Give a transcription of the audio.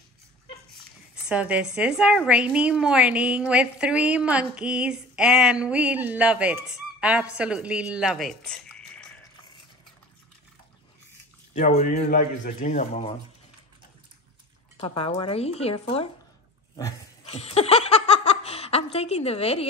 So this is our rainy morning with three monkeys, and we love it. Absolutely love it. Yeah, what you like is the cleanup, Mama. Papa, what are you here for? I'm taking the video.